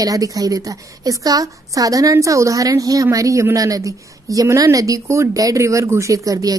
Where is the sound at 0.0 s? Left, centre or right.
Right.